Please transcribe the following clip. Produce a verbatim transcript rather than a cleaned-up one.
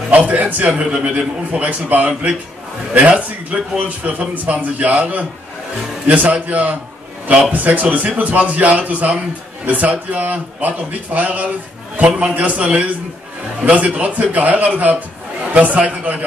Auf der Enzianhütte mit dem unverwechselbaren Blick. Herzlichen Glückwunsch für fünfundzwanzig Jahre. Ihr seid ja, glaube sechs oder siebenundzwanzig Jahre zusammen. Ihr seid ja, wart noch nicht verheiratet, konnte man gestern lesen. Und dass ihr trotzdem geheiratet habt, das zeichnet euch